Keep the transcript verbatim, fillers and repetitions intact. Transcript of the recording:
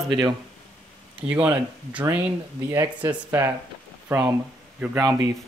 Video, you're gonna drain the excess fat from your ground beef.